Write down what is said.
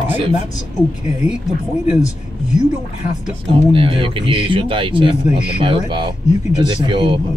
And that's okay. The point is, you don't have to own their You can use your data if they on the share it. mobile You can just say, hey, look,